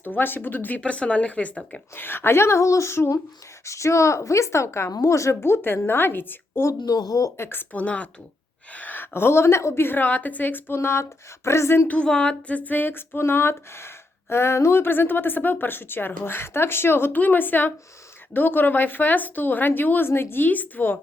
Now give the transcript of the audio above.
Ваші будуть дві персональних виставки. А я наголошу, що виставка може бути навіть одного експонату. Головне — обіграти цей експонат, презентувати цей експонат, ну і презентувати себе в першу чергу. Так що готуємося до Коровайфесту, грандіозне дійство.